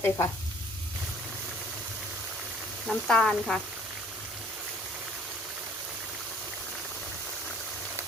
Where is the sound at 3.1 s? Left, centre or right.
Centre.